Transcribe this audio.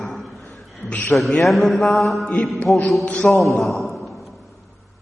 Brzemienna i porzucona.